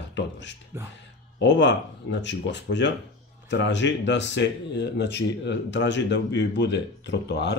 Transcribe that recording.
To vršite. Da. Ova, znači, gospođa traži da se, znači, traži da joj bude trotoar.